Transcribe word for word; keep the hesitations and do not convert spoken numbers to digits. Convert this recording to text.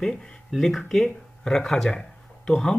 पे लिख के रखा जाए। तो हम।